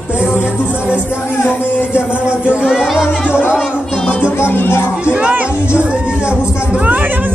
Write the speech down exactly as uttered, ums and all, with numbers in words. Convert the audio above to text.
Pero ya tú sabes que a mí no me llamaba. Yo lloraba y lloraba, nunca más yo caminaba. En la calle yo seguía buscando.